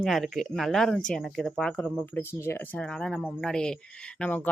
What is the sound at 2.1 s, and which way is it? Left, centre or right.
Speech, left.